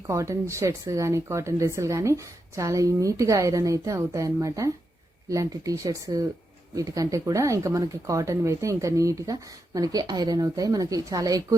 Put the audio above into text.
Cotton shirts కానీ cotton డ్రెస్సులు కానీ చాలా నీట్గా ఐరన్ అయితే అవుతాయి అన్నమాట. ఇలాంటి టీ షర్ట్స్ వీటికంటే కూడా ఇంకా మనకి కాటన్ అయితే ఇంకా నీట్గా మనకి ఐరన్ అవుతాయి. మనకి చాలా ఎక్కువ.